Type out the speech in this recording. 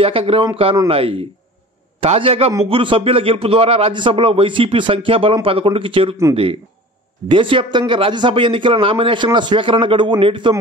ఏకగ్రీవం కానున్నాయి. తాజాగా ముగ్గురు సభ్యుల గెలుపు ద్వారా రాజ్యసభలో వైసీపీ సంఖ్యాబలం 11కి చేరుతుంది. దేశవ్యాప్తంగా రాజ్యసభ ఎన్నికల నామినేషన్ల స్వీకరణ గడువు నేటితో.